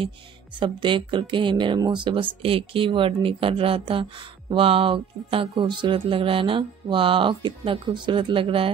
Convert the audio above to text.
सब देख करके ही मेरे मुंह से बस एक ही वर्ड निकल रहा था, वाह कितना खूबसूरत लग रहा है ना, वाह कितना खूबसूरत लग रहा है।